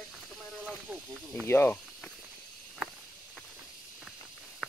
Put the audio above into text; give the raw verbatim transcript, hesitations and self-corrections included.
Iya.